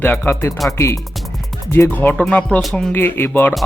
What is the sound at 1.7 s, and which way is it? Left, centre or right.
Speech, left.